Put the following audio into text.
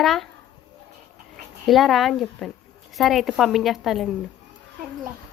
రా, ఇలా రా అని చెప్పాను. సరే అయితే పంపించేస్తాను నిన్ను.